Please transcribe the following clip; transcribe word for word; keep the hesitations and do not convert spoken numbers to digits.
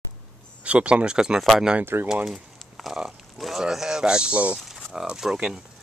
Swift Plumbers customer five nine three one. Uh, there's our backflow uh, broken.